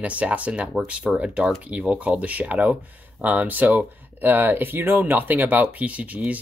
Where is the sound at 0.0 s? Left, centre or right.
Centre.